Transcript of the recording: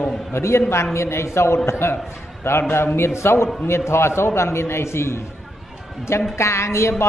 រៀនបានមានអីសូត្រ តើមានសូត្រ មានធម៌សូត្រ បានមានអីស៊ី។ អញ្ចឹងការងាររបស់